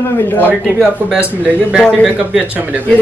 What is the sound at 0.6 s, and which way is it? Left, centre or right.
Speech, centre.